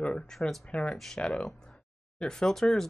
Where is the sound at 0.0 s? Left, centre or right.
Centre.